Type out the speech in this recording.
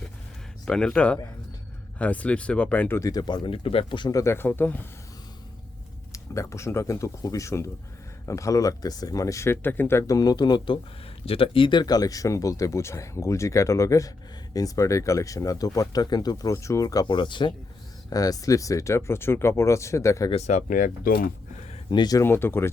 প্যানেলটা, হ্যাঁ, স্লিভসে বা প্যান্টও দিতে পারবেন। একটু ব্যাক পোর্শনটা দেখাও তো। ব্যাক পোর্শনটা কিন্তু খুবই সুন্দর, ভালো লাগতেছে। মানে শেডটা কিন্তু একদম নতুনত্ব, যেটা ঈদের কালেকশন বলতে বোঝায়, গুলজি ক্যাটালগের ইন্সপায়ার্ড এই কালেকশন। আর দোপাট্টা কিন্তু প্রচুর কাপড় আছে, হ্যাঁ, স্লিভসে এটা প্রচুর কাপড় আছে। দেখা গেছে আপনি একদম নিজের মতো করে।